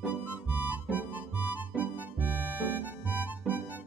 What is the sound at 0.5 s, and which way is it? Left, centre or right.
Music, right.